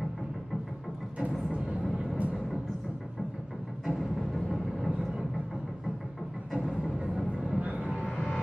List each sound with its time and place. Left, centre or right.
3.8 s vehicle: centre
7.2 s vehicle: centre
7.6 s music: right